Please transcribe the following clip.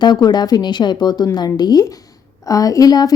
కూడా ఫినిష్ అయిపోతుందండి. ఇలా.